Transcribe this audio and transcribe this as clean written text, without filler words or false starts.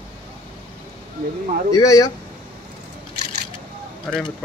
दिव्या या. अरे.